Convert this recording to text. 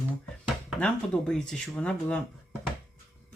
Нам подобається, щоб вона була.